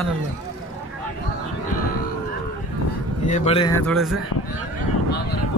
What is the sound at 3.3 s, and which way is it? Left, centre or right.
Speech, centre.